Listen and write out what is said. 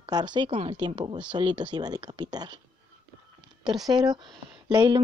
Y con el tiempo pues solito se iba a decapitar. Tercero, la